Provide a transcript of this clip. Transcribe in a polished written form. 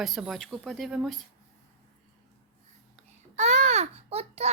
Давай собачку подивимось. А, ота.